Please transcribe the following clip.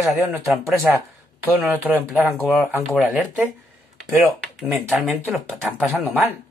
A Dios, nuestra empresa, todos nuestros empleados han cobrado el ERTE, pero mentalmente lo están pasando mal.